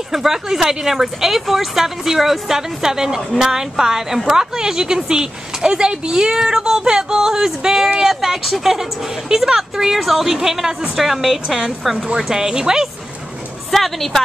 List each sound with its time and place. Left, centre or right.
0.1 s speech: centre
13.7 s speech: centre